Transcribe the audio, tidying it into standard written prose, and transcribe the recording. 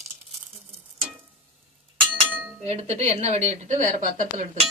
எடுத்துட்டு எண்ணெய் வடிகட்டிட்டு வேறு பாத்திரத்தில் எடுத்து.